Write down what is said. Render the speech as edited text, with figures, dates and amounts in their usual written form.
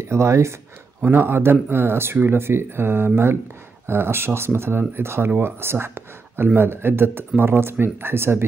ضعيف. هنا عدم السيولة في مال الشخص، مثلا إدخال وسحب المال عدة مرات من حسابه.